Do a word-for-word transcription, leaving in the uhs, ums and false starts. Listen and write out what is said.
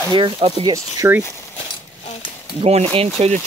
Here, up against the tree, going into the